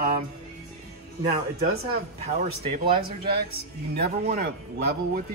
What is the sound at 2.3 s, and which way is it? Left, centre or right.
Speech, right.